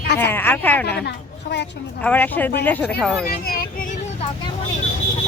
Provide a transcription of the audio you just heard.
হ্যাঁ, আর খায় না। সবাই একসঙ্গে। আবার একসাথে দিলে একসাথে খাওয়া হবে। একটা রিভিউ দাও কেমন?